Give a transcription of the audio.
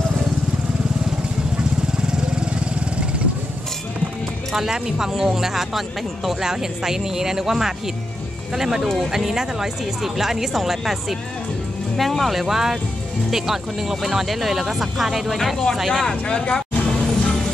ตอนแรกมีความงงนะคะ ตอนไปถึงโต๊ะแล้วเห็นไซส์นี้นะนึกว่ามาผิด ก็เลยมาดูอันนี้น่าจะ 140 แล้วอันนี้ 280 แม่งบอกเลยว่าเด็กอ่อนคนนึงลงไปนอนได้เลย แล้วก็ซักผ้าได้ด้วยเนี่ยไซส์เนี่ย เชิญครับ